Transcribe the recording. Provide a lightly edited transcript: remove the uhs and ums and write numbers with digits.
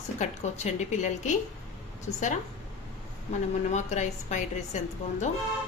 కట్టుకోవచ్చండి పిల్లలకి. చూసారా మన మునమాకు rice fried rice ఎంత బాగుందో.